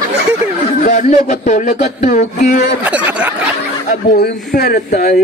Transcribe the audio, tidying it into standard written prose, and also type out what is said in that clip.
Ga no ka to le ka tu kit. A bu ing per tai.